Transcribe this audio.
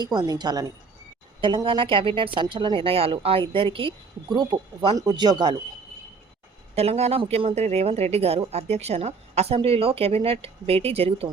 మీకు అందించాలని. తెలంగాణ కేబినెట్ సంచలన నిర్ణయాలు, ఆ ఇద్దరికి గ్రూప్ 1 ఉద్యోగాలు. తెలంగాణ ముఖ్యమంత్రి రేవంత్ రెడ్డి గారు అధ్యక్షతన అసెంబ్లీలో కేబినెట్ భేటీ జరుగుతోంది.